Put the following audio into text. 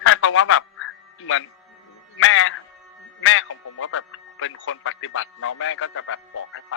ใช่เพราะว่าแบบเหมือน แม่ แม่ของผมก็แบบเป็นคนปฏิบัติเนาะแม่ก็จะแบบบอกให้ฟัง